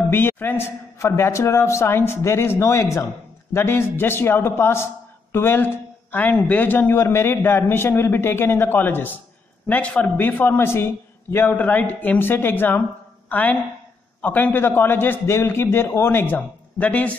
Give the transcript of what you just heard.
B friends, for Bachelor of Science there is no exam. That is, just you have to pass 12th and based on your merit the admission will be taken in the colleges. Next, for B Pharmacy you have to write EAMCET exam, and according to the colleges they will keep their own exam. That is,